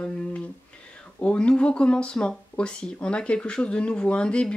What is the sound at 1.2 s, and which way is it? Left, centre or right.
Speech, left.